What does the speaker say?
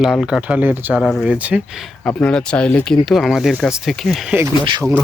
লাল কাঁঠালের চারা রয়েছে। আপনারা চাইলে কিন্তু আমাদের কাছ থেকে এগুলো সংগ্রহ।